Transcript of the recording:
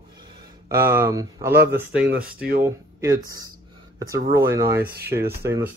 I love the stainless steel. It's a really nice shade of stainless.